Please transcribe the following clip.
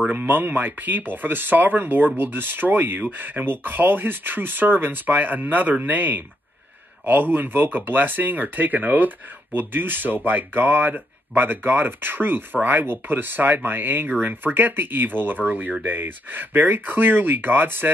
Among my people, for the sovereign Lord will destroy you and will call his true servants by another name. All who invoke a blessing or take an oath will do so by God, by the God of truth, for I will put aside my anger and forget the evil of earlier days. Very clearly, God says